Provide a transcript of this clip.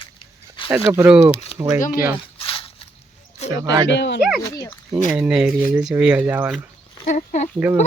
એ ગભરું હોય ગયો. વાડો. અહીંયા નહીં એરિયા જશે, વયો જવાનું ગમે.